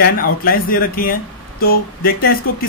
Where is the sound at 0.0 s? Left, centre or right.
Left.